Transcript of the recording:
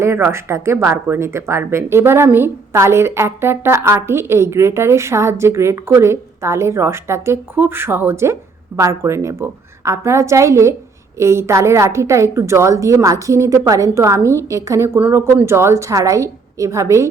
রসটাকে বার করে নিতে পারবেন। এবার আমি তালের একটা একটা আটি এই গ্রেটারের সাহায্যে গ্রেট করে তালের রসটাকে খুব সহজে বার করে নেব। আপনারা চাইলে এই তালের আঠিটা একটু জল দিয়ে মাখিয়ে নিতে পারেন, তো আমি এখানে কোনো রকম জল ছাড়াই এভাবেই।